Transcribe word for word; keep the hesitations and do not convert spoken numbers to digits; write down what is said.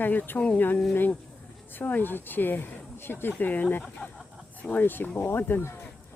자유총연맹 수원시 지회 시지도연회 수원시 모든.